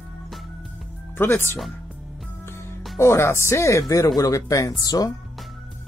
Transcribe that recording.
Protezione. Ora, se è vero quello che penso,